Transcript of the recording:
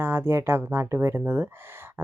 ആദ്യമായിട്ടാണ് നാട്ടിൽ വരുന്നത്.